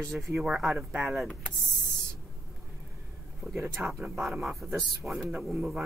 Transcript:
If you are out of balance. We'll get a top and a bottom off of this one, and then we'll move on.